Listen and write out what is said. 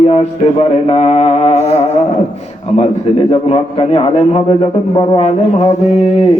আসতে পারে না। আমার ছেলে যখন হক্কানি আলেম হবে, যখন বড় আলেম হবে,